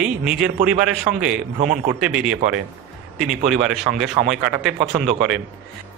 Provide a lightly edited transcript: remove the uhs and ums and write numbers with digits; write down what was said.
নিজের পরিবারের সঙ্গে ভ্রমণ করতে বেরিয়ে পড়েন। তিনি পরিবারের সঙ্গে সময় কাটাতে পছন্দ করেন।